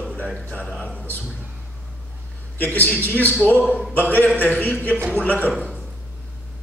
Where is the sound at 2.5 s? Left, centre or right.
Left.